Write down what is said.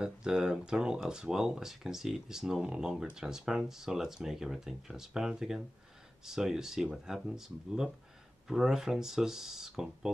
The terminal as well, as you can see, is no longer transparent. So let's make everything transparent again, so you see what happens. Blup. Preferences,